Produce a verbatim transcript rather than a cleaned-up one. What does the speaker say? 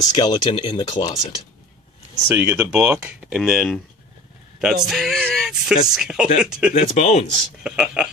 Skeleton in the closet. So you get the book, and then that's, that's the That's skeleton. That, that's Bones.